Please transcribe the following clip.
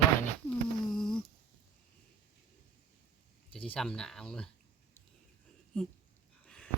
น้อยนี่ จะสิซ้ำหนามึงเลย